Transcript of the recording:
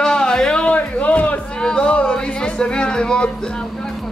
Joj, o, si mi dobro, nismo se vidjeli, bog te.